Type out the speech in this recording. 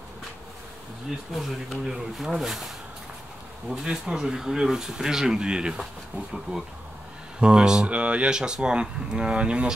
Здесь тоже регулировать надо. Вот здесь тоже регулируется прижим двери. Вот тут вот. То есть я сейчас вам немножко.